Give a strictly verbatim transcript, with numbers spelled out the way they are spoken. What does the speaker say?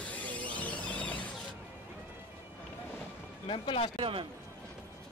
Ma'am को last जाओ ma'am.